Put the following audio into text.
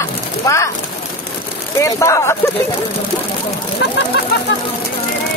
Pak. Kita.